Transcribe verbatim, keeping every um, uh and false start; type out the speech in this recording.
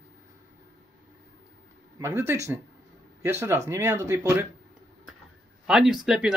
Magnetyczny. Pierwszy raz. Nie miałem do tej pory ani w sklepie.